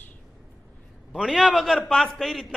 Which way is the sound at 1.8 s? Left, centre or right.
Centre.